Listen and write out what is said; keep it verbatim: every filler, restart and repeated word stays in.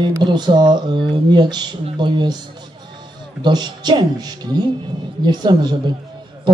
Brusa miecz, bo jest dość ciężki. Nie chcemy, żeby